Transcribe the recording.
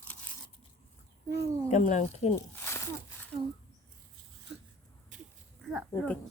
กำลังขึ้น นี่ก็